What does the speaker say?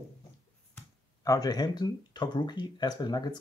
RJ Hampton, Top Rookie, erst bei den Nuggets.